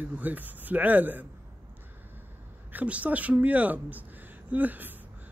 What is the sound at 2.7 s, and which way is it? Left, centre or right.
Speech, centre.